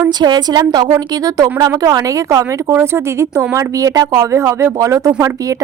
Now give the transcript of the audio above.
ছেড়েছিলাম তখন কিন্তু তোমরা আমাকে অনেকে কমেন্ট করেছো, দিদি তোমার বিয়েটা কবে হবে বলো, তোমার বিয়েটা।